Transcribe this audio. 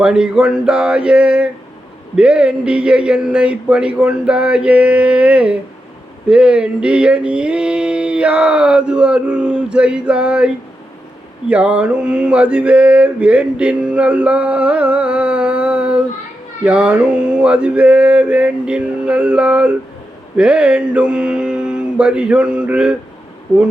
பணிகொண்டாயே, வேண்டிய என்னை பணிகொண்டாயே, வேண்டிய நீ யாது அருள் செய்தாய், யானும் அதுவே வேண்டின் நல்லால், யானும் அதுவே வேண்டின் நல்லால், வேண்டும் பரிசொன்று.